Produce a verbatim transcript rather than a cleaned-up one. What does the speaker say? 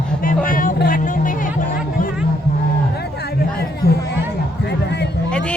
แม่มาเอาขวดนมไปให้คนละขวด ไอ้ที่